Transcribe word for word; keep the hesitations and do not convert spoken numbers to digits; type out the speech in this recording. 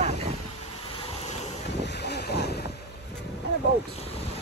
And a boat.